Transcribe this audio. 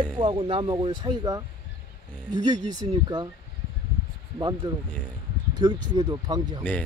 하고 남하고의 사이가 유격이 있으니까 마음대로 병충해도 방지하고. 네.